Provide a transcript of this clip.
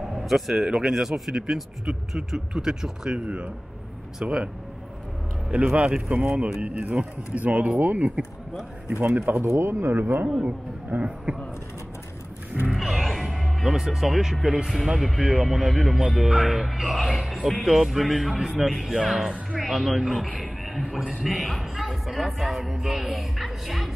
Ça, c'est l'organisation Philippines, tout est toujours prévu, hein. C'est vrai. Et le vin arrive comment? Ils ont un drone ou ils vont amener par drone le vin ou... Hein? Non mais sans rire, je suis plus allé au cinéma depuis, à mon avis, le mois de octobre 2019, il y a un an et demi. Ça va, ta gondole?